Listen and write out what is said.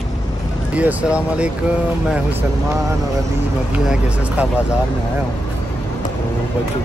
जी अस्सलाम वालेकुम, मैं हूँ सलमान और अभी मदीना के सस्ता बाज़ार में आया हूँ। तो बच्चों।